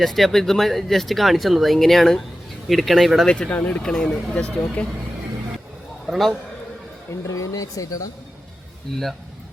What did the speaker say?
Just അപ്പോൾ ഇത് just കാണിച്ചു തന്നതാ, ഇങ്ങനെയാണ് എടുക്കണേ, ഇവിടെ വെച്ചിട്ടാണ് എടുക്കണേന്ന്. Just okay. പ്രണവ്, ഇന്റർവ്യൂവിന് എക്സൈറ്റഡാ? ഇല്ല.